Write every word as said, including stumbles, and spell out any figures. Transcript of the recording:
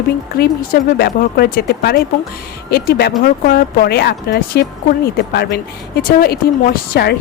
Cream হিসাবে ব্যবহার করা যেতে পারে এবং এটি ব্যবহার করার পরে আপনারা শেভ করে নিতে পারবেন। এছাড়াও এটি ময়েশ্চার।